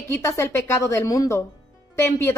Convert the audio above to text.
Quitas el pecado del mundo, ten piedad.